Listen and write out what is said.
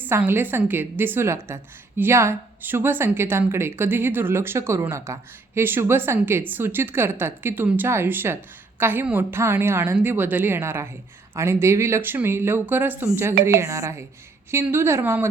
चांगले संकेत दिसू लागतात. या शुभ संकेतांकडे कधीही दुर्लक्ष करू नका. हे शुभ संकेत सूचित करतात की तुमच्या आयुष्यात काही मोठा आणि आनंदी बदल येणार आहे आणि देवी लक्ष्मी लवकरच तुमच्या घरी येणार आहे. हिंदू धर्मामध्ये.